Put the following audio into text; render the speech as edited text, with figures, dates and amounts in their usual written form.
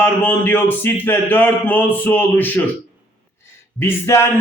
Karbondioksit ve 4 mol su oluşur. Bizden